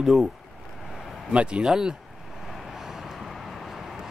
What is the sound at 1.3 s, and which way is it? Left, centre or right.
Speech, right.